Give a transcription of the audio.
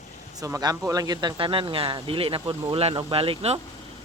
So magampo lang gyud tang tanan nga dili na pod muulan og balik, no.